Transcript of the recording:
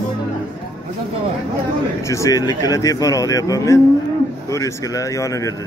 350 kilo teparoq deyapman men. 400 kilo yonib berdi.